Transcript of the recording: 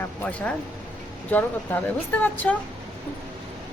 পয়সা জড়ো করতে হবে, বুঝতে পারছো?